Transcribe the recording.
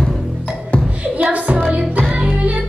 Я все летаю,